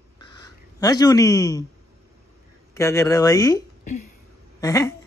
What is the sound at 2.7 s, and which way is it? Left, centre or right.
Speech, centre.